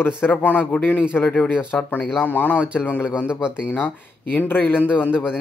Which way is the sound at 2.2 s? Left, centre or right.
Left.